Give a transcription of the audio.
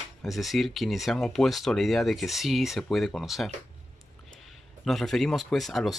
Es decir, quienes se han opuesto a la idea de que sí se puede conocer. Nos referimos pues a los